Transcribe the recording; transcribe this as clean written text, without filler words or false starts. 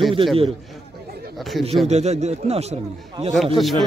الجودة ديالو. الجودة 12 100.